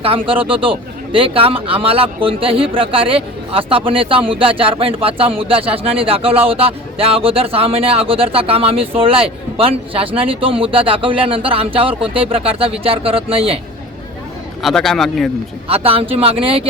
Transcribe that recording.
काम करत होतो. ते काम आम्हाला कोणत्याही प्रकारे आस्थापनेचा मुद्दा 4.5चा मुद्दा शासनाने दाखवला होता. त्या अगोदर 6 महिन्या अगोदरचा काम आम्ही सोडला आहे, पण शासनाने तो मुद्दा दाखवल्यानंतर आमच्यावर कोणत्याही प्रकारचा विचार करत नाही आहे. आता काय मागणी आहे तुमची? आता आमची मागणी आहे की